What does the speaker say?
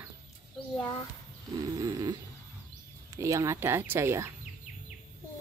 Iya. Yang ada aja ya.